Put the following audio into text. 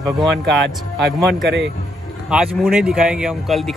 भगवान का आज आगमन करे। आज मुंह नहीं दिखाएंगे हम, कल।